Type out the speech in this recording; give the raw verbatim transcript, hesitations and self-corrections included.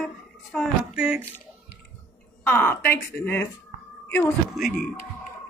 Style fix. Ah, thanks, Vanessa. It was pretty.